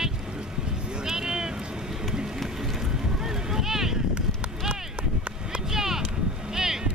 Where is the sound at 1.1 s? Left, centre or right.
Centre.